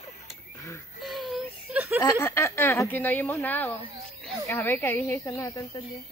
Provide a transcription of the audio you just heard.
Aquí no oímos nada, vos. A ver qué dijiste, no se te entendió.